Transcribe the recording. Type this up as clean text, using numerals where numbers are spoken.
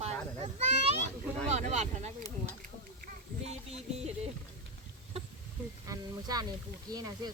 มึงบอกนะบาดฐานะกูอยู่หัว บีบีบีเด้ อันมื้อเช้านี่ปูกี้นะซื้อ